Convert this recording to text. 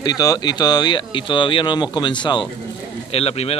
Y todavía no hemos comenzado. Es la primera.